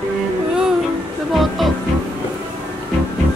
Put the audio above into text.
Naboto.